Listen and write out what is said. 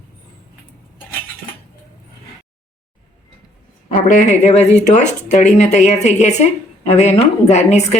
આપણે હૈદરાબાદી ટોસ્ટ તળીને તૈયાર થઈ ગયા છે. હવે એનું ગાર્નિશ.